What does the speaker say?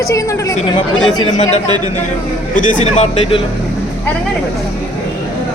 ചെയ്യുന്നുണ്ടല്ലോ. സിനിമ, പുതിയ സിനിമന്റെ അപ്ഡേറ്റ് എന്തെങ്കിലും? പുതിയ സിനിമ അപ്ഡേറ്റ് വല്ലതും? ഇറങ്ങാനുണ്ട്.